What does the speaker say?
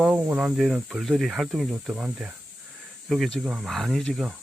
오고 난 뒤에는 벌들이 활동이 좀 뜸한데 여기 지금 많이 지금.